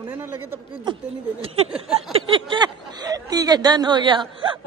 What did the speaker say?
ना लगे तब क्यों जूते नहीं देने। ठीक है, डन हो गया।